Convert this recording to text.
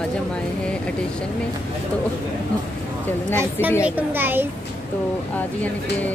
आज हम आए हैं अटेशन में, तो चलो नैन्सी भी। गाइस। तो आज यानी कि।